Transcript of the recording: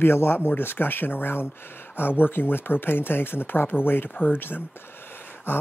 Be a lot more discussion around working with propane tanks and the proper way to purge them.